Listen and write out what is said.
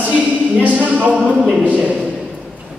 ꯑꯁꯤ national Outlook ꯂꯩꯕꯁꯦ꯫